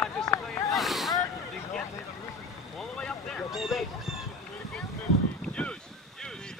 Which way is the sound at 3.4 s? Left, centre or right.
Centre.